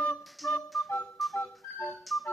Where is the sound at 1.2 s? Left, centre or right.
Centre.